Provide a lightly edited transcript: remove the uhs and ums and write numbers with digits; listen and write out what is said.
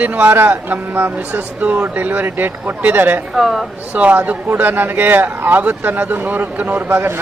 ಮುಂದಿನ ವಾರ ನಮ್ಮ ಮಿಸ್ಸಸ್ದು ಡೆಲಿವರಿ ಡೇಟ್ ಕೊಟ್ಟಿದ್ದಾರೆ. ಸೊ ಅದು ಕೂಡ ನನಗೆ ಆಗುತ್ತನ್ನೋದು 100ಕ್ಕೆ 100 ಭಾಗ.